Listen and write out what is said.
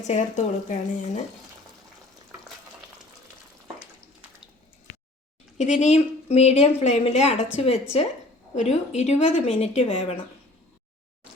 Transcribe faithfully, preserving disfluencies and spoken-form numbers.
ചേർത്ത് കൊടുക്കുകയാണ് ഞാൻ. ഇതിനെയും മീഡിയം ഫ്ലെയിമിൽ അടച്ചു വെച്ച് ഒരു ഇരുപത് മിനിറ്റ് വേവണം.